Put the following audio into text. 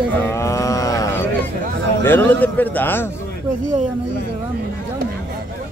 Ah, pero no es de verdad. Pues sí, ella me dice, vamos, vámonos.